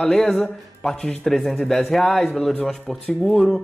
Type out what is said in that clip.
A partir de R$ 310, Belo Horizonte Porto Seguro.